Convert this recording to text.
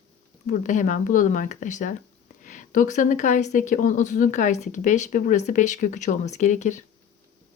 Burada hemen bulalım arkadaşlar. 90'ın karşısındaki 10, 30'un karşısındaki 5 ve burası 5 kök 3 olması gerekir.